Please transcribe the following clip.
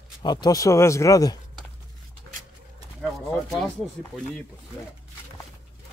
A to su ove zgrade. Evo sad opasnosti po njih, po sve.